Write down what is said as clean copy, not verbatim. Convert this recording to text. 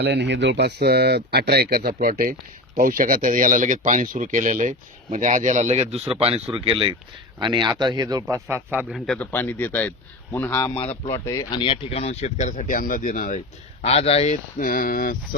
आणि हे जवळपास 18 एकरचा प्लॉट आहे. पाहू शकता, याला लगेच पाणी सुरू केलेलं आहे. म्हणजे आज याला लगेच दुसरं पाणी सुरू केलं आहे आणि आता हे जवळपास 7-7 घंट्याचं पाणी देत आहेत. म्हणून हा माझा प्लॉट आहे आणि या ठिकाणाहून शेतकऱ्यासाठी अंदाज देणार आहे. आज आहे.